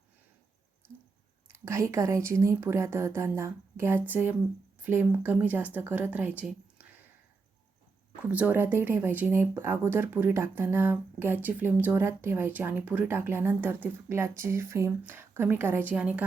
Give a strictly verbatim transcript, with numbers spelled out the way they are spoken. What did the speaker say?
घाई करायची नाही पुऱ्या तळताना, गॅसचे फ्लेम कमी जास्त करत राहायचे, खूप जोरातही ठेवायची नाही. अगोदर पुरी टाकताना गॅसची फ्लेम जोरात ठेवायची आणि पुरी टाकल्यानंतर ती गॅसची फ्लेम कमी करायची आणि.